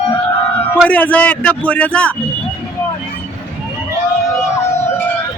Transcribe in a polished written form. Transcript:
পড়ে যায় একটা, পড়ে যা।